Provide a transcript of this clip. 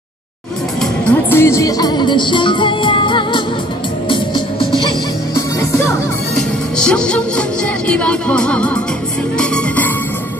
把自己爱得像太阳。Hey, let's go。胸中藏着一把火。